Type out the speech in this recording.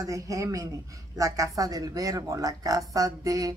De Géminis, la casa del verbo, la casa de